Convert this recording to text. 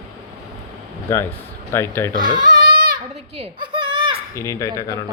Guys, tight ആയിട്ടുണ്ട്. അവിടെ നിൽക്കേ. ഇനിയും ടൈറ്റ് ആക്കാനുണ്ട്.